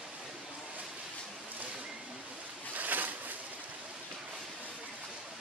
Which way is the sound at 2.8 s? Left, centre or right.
Right.